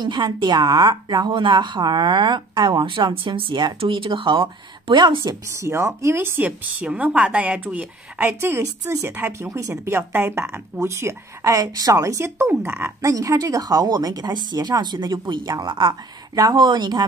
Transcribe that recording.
你看点儿，然后呢横儿，哎，往上倾斜，注意这个横不要写平，因为写平的话，大家注意，哎，这个字写太平会显得比较呆板无趣，哎，少了一些动感。那你看这个横，我们给它斜上去，那就不一样了啊。然后你看。